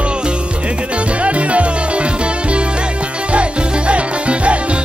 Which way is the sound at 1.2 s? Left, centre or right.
Right.